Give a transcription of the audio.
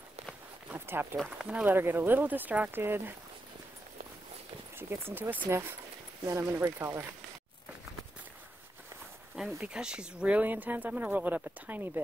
I've tapped her. I'm going to let her get a little distracted. She gets into a sniff, and then I'm going to recollar. And because she's really intense, I'm going to roll it up a tiny bit.